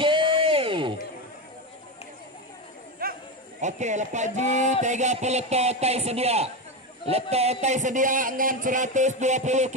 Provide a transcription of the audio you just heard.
Okey, lepas G, tiga peleto tai sedia. Leto tai sedia dengan 120.